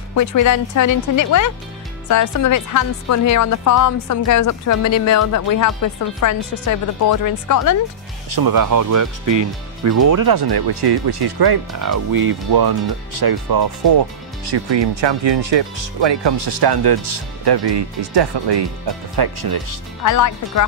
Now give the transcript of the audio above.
Which we then turn into knitwear. So some of it's hand spun here on the farm, some goes up to a mini mill that we have with some friends just over the border in Scotland. Some of our hard work's been rewarded, hasn't it, which is great. We've won so far 4 Supreme Championships. When it comes to standards, Debbie is definitely a perfectionist. I like the